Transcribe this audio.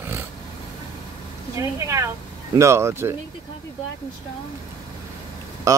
Anything else? No, that's it. Did you make the coffee black and strong?